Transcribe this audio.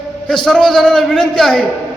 हे सर्वजणांना विनंती आहे.